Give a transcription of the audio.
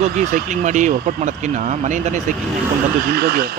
ಹೋಗಿ ಸೈಕ್ಲಿಂಗ್ ಮಾಡಿ ವರ್ಕೌಟ್ ಮಾಡೋದಕ್ಕಿಂತ ಮನೆಯಿಂದನೇ ಸೈಕ್ಲಿಂಗ್ ಮಾಡ್ಕೊಂಡು ಬಂದು ಜಿಮ್ಗೆ ಹೋಗಿ.